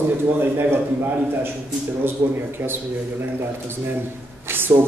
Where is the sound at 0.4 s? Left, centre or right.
Right.